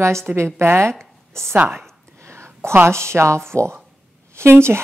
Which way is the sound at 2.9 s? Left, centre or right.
Right.